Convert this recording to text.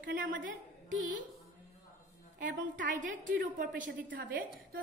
এখানে আমাদের টি এবং টাইডের টির উপর প্রেশার দিতে হবে। তো।